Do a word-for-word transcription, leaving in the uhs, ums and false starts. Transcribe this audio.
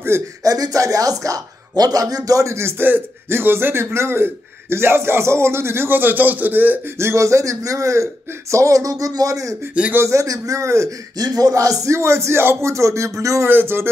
Anytime they ask her, what have you done in the state? He go say the blue way. If they ask her, Sanwo-Olu, did you go to church today? He go say the blue way. Sanwo-Olu, good morning. He go say the blue way. If you wanna see what he happened to the blue way today.